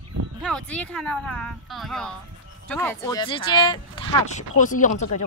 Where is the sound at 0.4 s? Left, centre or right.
Centre.